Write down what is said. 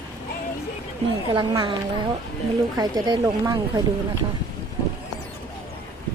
นี่กำลังมาแล้ว ไม่รู้ใครจะได้ลงมั่งคอยดูนะคะ